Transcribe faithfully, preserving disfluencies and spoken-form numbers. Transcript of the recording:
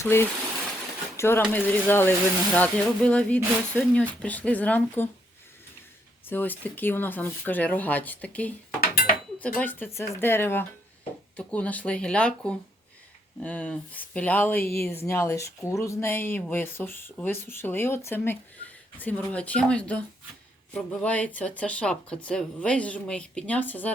Вчора ми зрізали виноград, я робила відео, сьогодні ось прийшли зранку. Це ось такий у нас, а ну покажи, рогач такий. Ну, це, бачите, це з дерева. Таку знайшли гіляку, е, спиляли її, зняли шкуру з неї, висуш, висушили. І оце ми цим рогачем ось до пробивається оця шапка. Це весь жмих піднявся. Зараз.